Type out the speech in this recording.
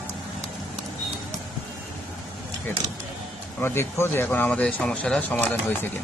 আমরা দেখবো যে এখন আমাদের সমস্যাটা সমাধান হয়েছে কিনা।